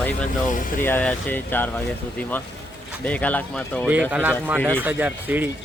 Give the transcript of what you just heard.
ભાઈબંધો ઉતરી આવ્યા છે 4 વાગ્યા સુધીમાં. 2 કલાકમાં તો 2 કલાકમાં 10,000 સીડી.